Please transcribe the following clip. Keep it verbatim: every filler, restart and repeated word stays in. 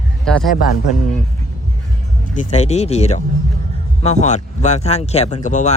แต่ว่าไทบ้านเพิ่น นิสัยดีดีดอก มาฮอดว่าทางแคบเพิ่นก็บ่ว่า